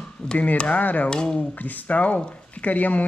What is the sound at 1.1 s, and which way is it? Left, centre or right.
Speech, left.